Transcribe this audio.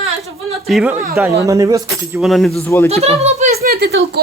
Щоб воно тримало. Да, і воно не вискочить, і воно не дозволить. Типу, То треба було пояснити толково.